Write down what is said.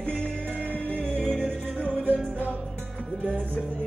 Lejdud-nneɣ, Tmaziɣt